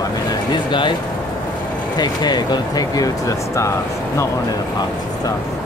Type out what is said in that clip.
I mean, this guy, KK, gonna take you to the stars, not only the park, stars.